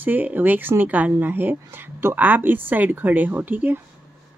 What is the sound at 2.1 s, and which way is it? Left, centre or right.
Speech, right.